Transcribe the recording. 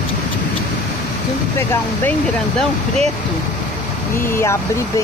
Tinha que pegar um bem grandão, preto, e abrir bem.